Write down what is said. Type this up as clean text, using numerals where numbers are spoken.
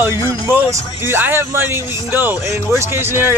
You most, dude, I have money, we can go. And worst case scenario,